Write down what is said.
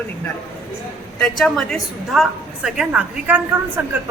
निघणार आहे. त्याच्यामध्ये सुद्धा सगळ्या नागरिकांकडून संकल्प.